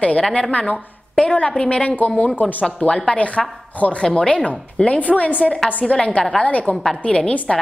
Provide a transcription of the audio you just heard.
De Gran Hermano, pero la primera en común con su actual pareja, Jorge Moreno. La influencer ha sido la encargada de compartir en Instagram.